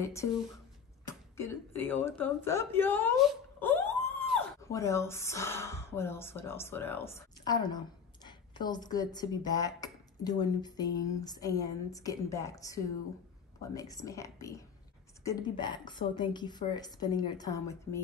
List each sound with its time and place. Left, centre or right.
0.0 s a woman's voice: centre
1.3 s a woman's voice: centre